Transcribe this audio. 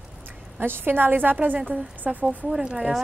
Antes de finalizar, apresenta essa fofura pra galera.